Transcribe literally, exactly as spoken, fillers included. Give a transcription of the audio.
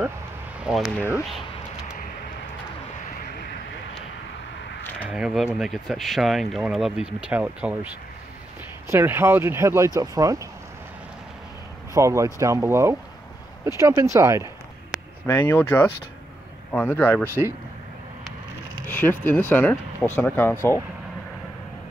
On the mirrors. I love that when they get that shine going. I love these metallic colors. Standard halogen headlights up front. Fog lights down below. Let's jump inside. Manual adjust on the driver's seat. Shift in the center, full center console.